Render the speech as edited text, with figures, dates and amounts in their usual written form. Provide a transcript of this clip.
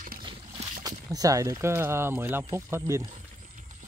Nó xài được có 15 phút hết pin.